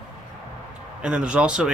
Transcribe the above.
And then there's also